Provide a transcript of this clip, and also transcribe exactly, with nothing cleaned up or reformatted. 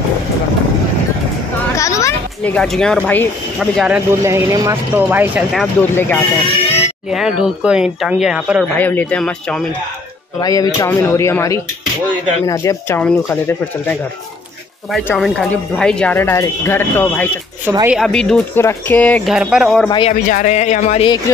लेके आ चुके हैं और भाई अभी जा रहे हैं दूध लेने के लिए मस्त। तो भाई चलते हैं अब दूध लेके आते हैं। ले हैं दूध को टांग दिया यहाँ पर और भाई अब लेते हैं मस्त चाउमीन। तो भाई अभी चाउमीन हो रही है हमारी, चाउमीन आती है, अब चाउमीन को खा लेते हैं फिर चलते हैं घर। तो भाई चाउमीन खा लिया, भाई जा रहे हैं डायरेक्ट घर। तो भाई चल, तो भाई अभी दूध को रख के घर पर और भाई अभी जा रहे हैं हमारी एक।